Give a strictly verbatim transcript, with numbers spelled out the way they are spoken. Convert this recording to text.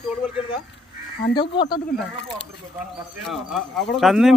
അന്റെ ഫോട്ടോ എടുക്കണ്ടേ? അവിടെ. അന്ന്.